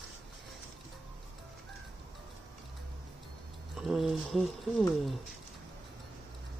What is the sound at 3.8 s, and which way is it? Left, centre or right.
Speech, centre.